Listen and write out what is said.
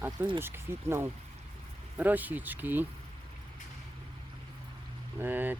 A tu już kwitną rosiczki.